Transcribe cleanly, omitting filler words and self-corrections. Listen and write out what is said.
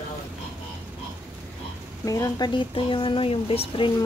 Meron pa dito yung ano, yung best friend mo.